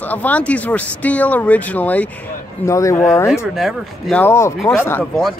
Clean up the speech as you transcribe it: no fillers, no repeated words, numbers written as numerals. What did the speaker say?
Avantis were steel originally. No, they weren't. They were never steel. No, of course not. We got an Avanti.